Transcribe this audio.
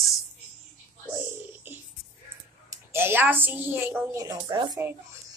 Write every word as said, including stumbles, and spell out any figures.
Wait. Yeah, y'all see he ain't gonna get no girlfriend.